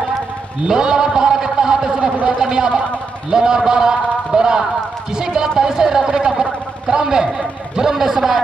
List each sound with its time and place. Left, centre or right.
0.7 s speech: centre